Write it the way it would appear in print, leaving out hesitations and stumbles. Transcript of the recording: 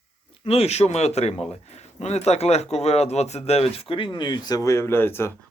Ну і що ми отримали? Ну, не так легко ВА-29 вкорінюється, виявляється.